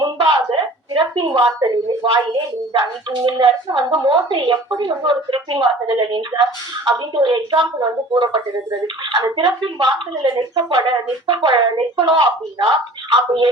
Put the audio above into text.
முன்பாக திறப்பின் வாசலில் வாயிலே நின்றான். இப்ப இந்த இடத்துல வந்து மோசே எப்படி வந்து ஒரு திறப்பின் வாசலில நின்றார் அப்படின்ட்டு ஒரு எக்ஸாம்பிள் வந்து கூறப்பட்டிருக்கிறது. அந்த திறப்பின் வாசலில நிற்கணும் அப்படின்னா அப்ப.